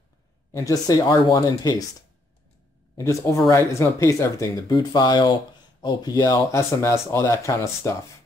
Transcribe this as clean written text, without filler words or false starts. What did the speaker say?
And just say R1 and paste. And just overwrite, it's going to paste everything, the boot file, OPL, SMS, all that kind of stuff.